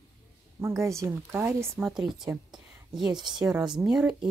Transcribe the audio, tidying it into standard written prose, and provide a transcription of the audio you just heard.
Магазин Кари, смотрите, есть все размеры.